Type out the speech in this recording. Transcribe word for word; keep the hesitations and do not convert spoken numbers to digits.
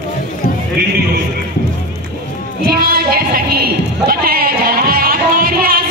जी हाँ, जैसा कि बताया जा रहा है आपको। और।